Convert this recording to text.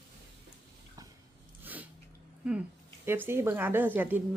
FC เบิ่งเอาเด้อเสียติน